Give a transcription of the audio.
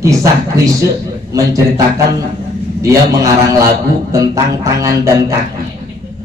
Kisah Chrisye menceritakan dia mengarang lagu tentang tangan dan kaki.